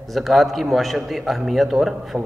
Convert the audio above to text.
ज़कात की मुआशरती अहमियत और।